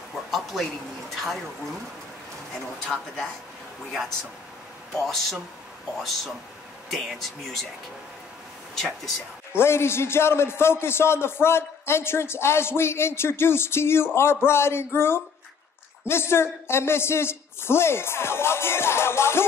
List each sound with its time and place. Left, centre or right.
0.3 s a sound: centre
2.9 s speech: centre
5.0 s speech: centre
6.9 s speech: centre
8.7 s speech: centre
9.6 s a man's voice: left